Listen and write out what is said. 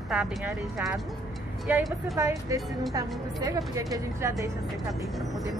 Tá bem arejado. E aí você vai ver se não tá muito seca, porque aqui a gente já deixa secar bem pra poder